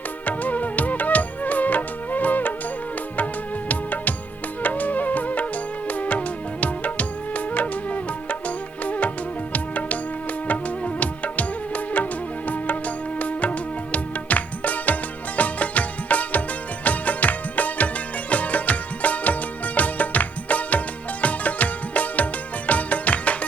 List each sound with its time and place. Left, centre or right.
0.3 s music: left
3.7 s music: left
13.1 s music: left